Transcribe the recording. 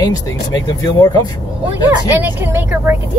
Change things to make them feel more comfortable. Well, yeah, and it can make or break a deal.